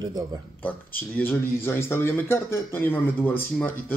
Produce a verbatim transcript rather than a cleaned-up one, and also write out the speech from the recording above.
Hybrydowe. Tak, czyli jeżeli zainstalujemy kartę, to nie mamy Dual SIMa i też.